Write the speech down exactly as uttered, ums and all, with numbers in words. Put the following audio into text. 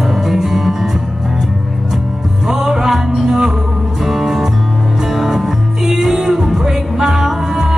For I know you break my.